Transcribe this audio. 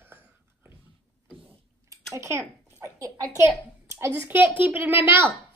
I just can't keep it in my mouth.